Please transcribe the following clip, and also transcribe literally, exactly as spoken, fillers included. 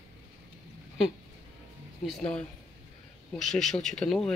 Хм, не знаю. Может, решил что-то новое.